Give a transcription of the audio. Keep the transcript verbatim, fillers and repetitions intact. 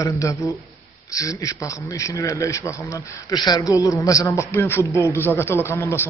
Bu sizin iş baxımından, işin irəliləyiş baxımından bir fərqi olurmu? Məsələn, bax bu gün futboldur, Zaqatala komandası.